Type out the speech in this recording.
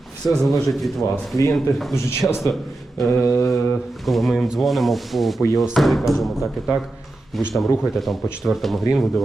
Все залежить від вас. Клієнти дуже часто, коли ми їм дзвонимо по ЄОС, кажемо так і так, ви ж там рухаєте там по четвертому Грінвуду.